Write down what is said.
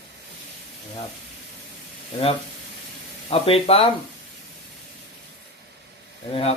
นะครับ เห็นไหมครับ เอาปิดปั๊ม เห็นไหมครับ